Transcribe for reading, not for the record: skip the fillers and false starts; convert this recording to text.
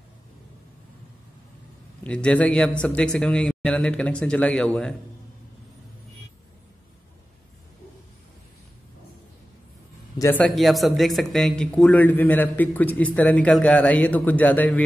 जैसा कि आप सब देख सकते होंगे कि मेरा नेट कनेक्शन चला गया हुआ है। जैसा कि आप सब देख सकते हैं कि कूल वर्ल्ड पे मेरा पिक कुछ इस तरह निकल कर आ रही है, तो कुछ ज़्यादा ही।